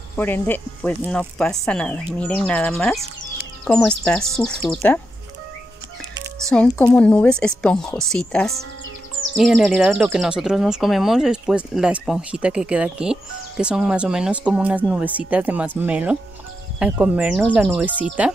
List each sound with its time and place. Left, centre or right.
0.1 s speech: centre
6.4 s speech: centre